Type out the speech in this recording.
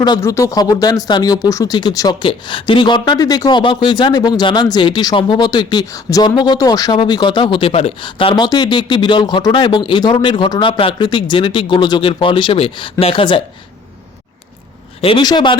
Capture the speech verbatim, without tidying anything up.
দ্রুত খবর দেন স্থানীয় পশু চিকিৎসককে। তিনি ঘটনাটি দেখে অবাক হয়ে যান এবং জানান যে এটি সম্ভবত একটি জন্মগত অস্বাভাবিকতা হতে পারে। তার মতে, এটি একটি বিরল ঘটনা এবং এই ধরনের ঘটনা প্রাকৃতিক জেনেটিক গোলযোগের ফল হিসেবে দেখা যায়। এ বিষয়ে বাড়ি।